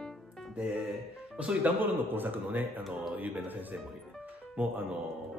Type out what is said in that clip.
で、そういう段ボールの工作のね、有名な先生も、